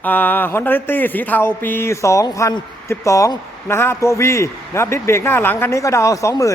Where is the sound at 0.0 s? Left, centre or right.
Left.